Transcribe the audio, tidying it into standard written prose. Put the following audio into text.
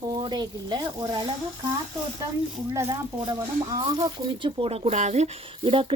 போடல ஓரளவு காத்தோட்டம் உள்ளதான் போட வேணும். ஆக குமிச்சு போடக்கூடாது. இடக்கு.